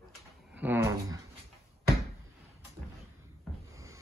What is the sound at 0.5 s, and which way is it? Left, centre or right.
Dog, centre.